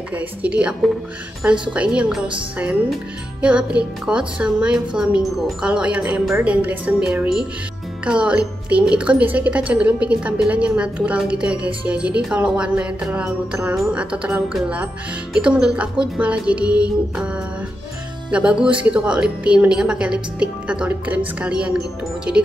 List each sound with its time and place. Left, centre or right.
0.1 s a woman's voice: centre
6.9 s speech: centre
18.3 s speech: centre